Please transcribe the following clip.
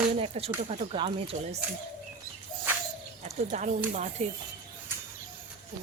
একটা ছোটোখাটো গ্রামে চলে এসেছি। এত দারুণ মাঠে।